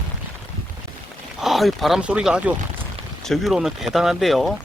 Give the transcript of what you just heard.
아, 이 바람 소리가 아주 저 위로는 대단한데요.